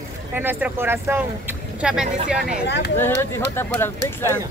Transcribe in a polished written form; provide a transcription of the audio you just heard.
En nuestro corazón. Muchas bendiciones. Gracias, por la pizza.